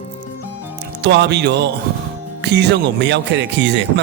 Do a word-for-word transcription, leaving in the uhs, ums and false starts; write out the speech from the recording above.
သွားပြီးတော့ခရီးဆုံးကိုမရောက်ခဲ့တဲ့ခရီးစဉ်။